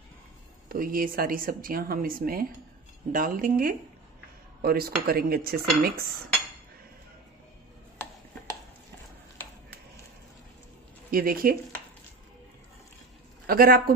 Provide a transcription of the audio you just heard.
तो ये सारी सब्जियां हम इसमें डाल देंगे और इसको करेंगे अच्छे से मिक्स। ये देखिए, अगर आपको